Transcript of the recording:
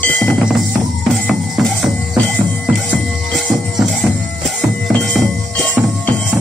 (no speech)